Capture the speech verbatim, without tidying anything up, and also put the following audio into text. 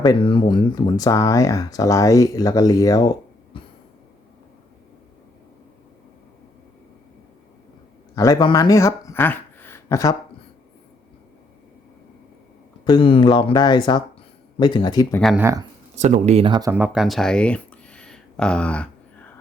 เป็นหมุนหมุนซ้ายอ่ะสไลด์แล้วก็เลี้ยว อะไรประมาณนี้ครับอ่ะนะครับ เพิ่งลองได้สักไม่ถึงอาทิตย์เหมือนกันฮะ สนุกดีนะครับสำหรับการใช้ อ่า